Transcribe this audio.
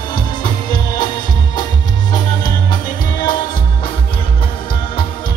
Solamente Dios, mientras tanto.